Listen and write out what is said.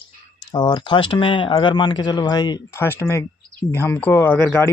और फर्स्ट में अगर मान के चलो भाई, फर्स्ट में हमको अगर गाड़ी।